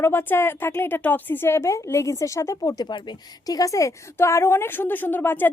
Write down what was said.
বাচ্চা থাকলে এটা টপস হিসেবে লেগিংসের সাথে পরতে পারবে, ঠিক আছে? তো আরও অনেক সুন্দর সুন্দর বাচ্চা।